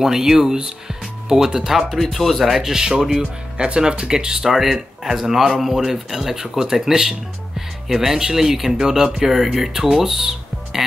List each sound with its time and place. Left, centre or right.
0.0 s speech: centre
3.5 s speech: right
4.5 s speech: centre